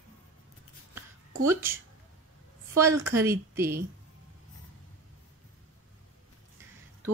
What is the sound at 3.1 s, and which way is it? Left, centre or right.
Speech, centre.